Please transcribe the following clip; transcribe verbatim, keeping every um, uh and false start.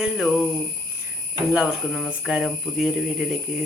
Hello, എല്ലാവർക്കും നമസ്കാരം. പുതിയൊരു വീഡിയോയിലേക്ക്.